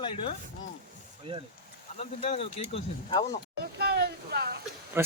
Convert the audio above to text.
అన్నం తింటే కేక్ వచ్చింది. అవును.